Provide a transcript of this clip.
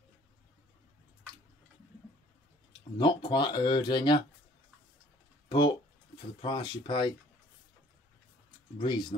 Not quite Erdinger, but for the price you pay, reasonable.